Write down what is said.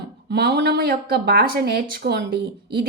మౌనము యొక్క భాష నేర్చుకోండి. ఇది.